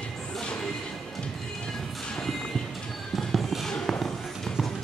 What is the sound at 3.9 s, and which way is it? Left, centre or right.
Music, centre.